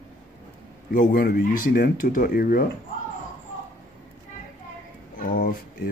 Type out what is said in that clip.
Because we're going to be using them, total area of a